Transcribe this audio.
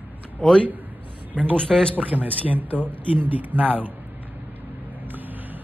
Hoy vengo a ustedes porque me siento indignado.